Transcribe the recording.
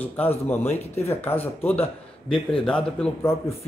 O caso de uma mãe que teve a casa toda depredada pelo próprio filho.